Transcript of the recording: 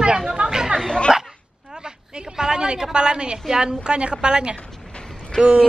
Apa? Nih kepalanya, nih kepalanya, jangan mukanya, kepalanya. Tuh.